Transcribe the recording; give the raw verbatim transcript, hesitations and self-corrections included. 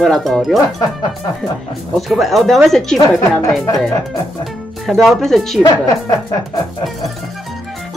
Laboratorio. Ho scoperto, abbiamo preso il chip finalmente. Abbiamo preso il chip.